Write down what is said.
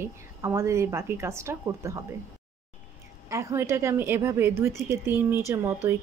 আমাদের এই বাকি কাজটা করতে হবে। এখন এটাকে আমি এভাবে 2 থেকে 3 মিনিটের মতো।